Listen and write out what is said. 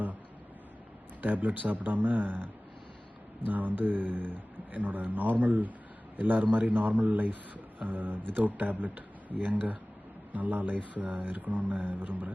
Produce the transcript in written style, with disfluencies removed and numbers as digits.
Tablet சாப்பிடாம நான் வந்து என்னோடய நார்மல், எல்லோரும் மாதிரி normal life without tablet எங்கே நல்லா லைஃப் இருக்கணும்னு விரும்புகிறேன்.